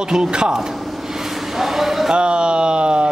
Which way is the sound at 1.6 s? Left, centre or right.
Centre.